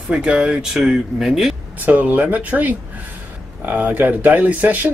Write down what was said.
If we go to menu, telemetry, go to daily session.